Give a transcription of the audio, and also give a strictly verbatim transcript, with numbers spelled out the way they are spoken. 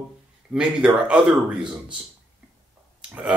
Maybe there are other reasons.